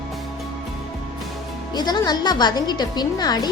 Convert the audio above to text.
இதெல்லாம் நல்லா வதங்கிட்ட பின்னாடி